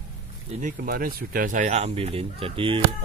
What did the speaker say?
Ini kemarin sudah saya ambilin, jadi